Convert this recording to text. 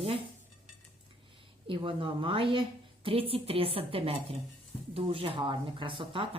І воно має 33 сантиметри. Дуже гарна красота.